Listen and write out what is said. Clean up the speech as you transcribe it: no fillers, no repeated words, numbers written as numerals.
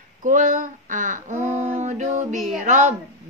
Qul a'udzu.